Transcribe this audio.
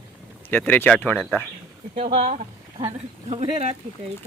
जत्रेची आठवण येता.